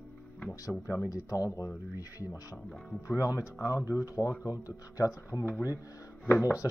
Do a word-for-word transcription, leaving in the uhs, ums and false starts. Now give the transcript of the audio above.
Donc ça vous permet d'étendre le Wi-Fi, machin. Donc vous pouvez en mettre un, deux, trois, comme quatre, comme vous voulez. Mais bon, sachez